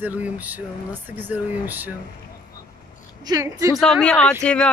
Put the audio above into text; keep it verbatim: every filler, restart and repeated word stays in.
Güzel uyumuşum. Nasıl güzel uyumuşum. Kumsal niye A T V?